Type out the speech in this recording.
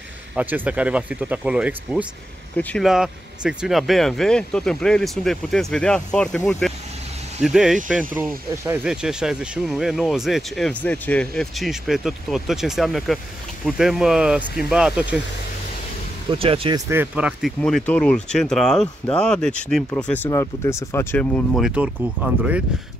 Acesta care va fi tot acolo expus, cât și la secțiunea BMW, tot în playlist, unde puteți vedea foarte multe idei pentru E60, E61, E90, F10, F15, tot ce înseamnă că putem schimba tot ceea ce este practic monitorul central, da? Deci din profesional putem să facem un monitor cu Android.